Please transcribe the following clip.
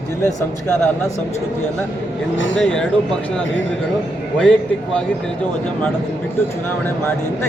ಜಿಲ್ಲೆ ಸಂಸ್ಕಾರ ಅಲ್ಲ, ಸಂಸ್ಕೃತಿ ಅಲ್ಲ. ಇನ್ನು ಮುಂದೆ ಎರಡೂ ಪಕ್ಷದ ಲೀಡರ್ಗಳು ವೈಯಕ್ತಿಕವಾಗಿ ತೇಜೋವಧೆ ಮಾಡೋದನ್ನು ಬಿಟ್ಟು ಚುನಾವಣೆ ಮಾಡಿ ಅಂತ.